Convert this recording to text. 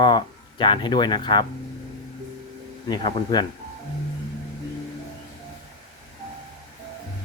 จานให้ด้วยนะครับ นี่ครับเพื่อนๆ